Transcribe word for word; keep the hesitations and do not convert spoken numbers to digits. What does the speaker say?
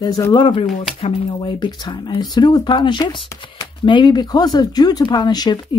There's a lot of rewards coming your way big time. And it's to do with partnerships. Maybe because of due to partnership,